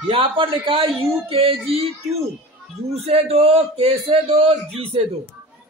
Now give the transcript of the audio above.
यहाँ पर लिखा है UKG 2, U से 2, K से 2, G से 2।